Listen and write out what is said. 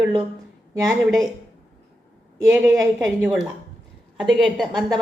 ഉള്ളൂ. ഞാനിവിടെ ഏകയായി കഴിഞ്ഞുകൊള്ളാം. അത് കേട്ട്.